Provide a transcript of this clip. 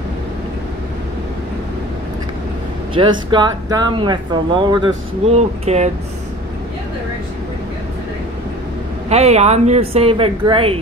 Just got done with a load of school kids. Yeah, they're actually pretty good today. Hey, I'm your saving grace.